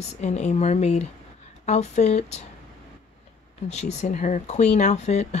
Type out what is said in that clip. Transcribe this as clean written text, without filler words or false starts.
In a mermaid outfit, and she's in her queen outfit.